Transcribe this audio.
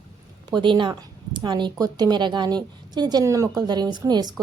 పుదీనా కానీ కొత్తిమీర కానీ చిన్న చిన్న ముక్కలు తరిగేసుకుని.